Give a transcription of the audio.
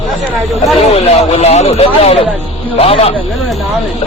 အတင်းဝင်လာဝင်လာလို့လက်မြောက်လို့ဘာမှ။